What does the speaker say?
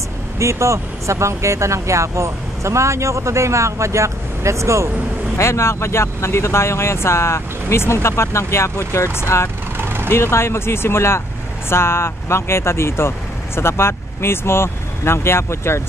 Dito sa bangketa ng Quiapo. Samahan niyo ako today mga kapadyak. Let's go! Ayan mga kapadyak, nandito tayo ngayon sa mismong tapat ng Quiapo Church at dito tayo magsisimula sa bangketa dito, sa tapat mismo ng Quiapo Church.